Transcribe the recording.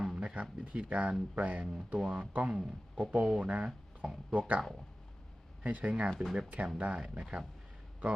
นะครับ วิธีการแปลงตัวกล้อง GoPro นะของตัวเก่า ให้ใช้งานเป็นเว็บแคมได้นะครับ ก็